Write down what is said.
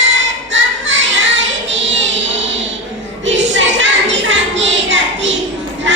അമ്മയായി നീ. വിശ്വശാന്തി സംഗീതത്തിൻ.